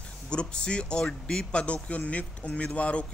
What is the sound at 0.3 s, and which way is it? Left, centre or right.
A man's voice, centre.